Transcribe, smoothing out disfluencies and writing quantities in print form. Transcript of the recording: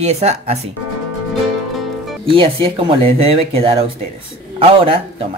Pieza así. Y así es como les debe quedar a ustedes. Ahora tomaremos.